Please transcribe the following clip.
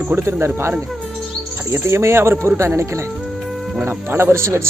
கொடுத்திருந்தாரு பாருங்க. அது எதையுமே அவர் பொருட்டா நினைக்கல. உங்களை நான் பல வருஷம் கழிச்சு.